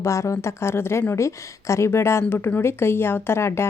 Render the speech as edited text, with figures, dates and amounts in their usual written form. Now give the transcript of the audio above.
ಬಾರೋ ಅಂತ ಕರೆದ್ರೆ ನೋಡಿ ಕರಿಬೇಡ ಅಂದ್ಬಿಟ್ಟು ನೋಡಿ ಕೈ ಯಾವ ಥರ ಅಡ್ಡ.